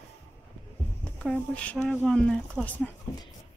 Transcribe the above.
Такая большая ванная, классно.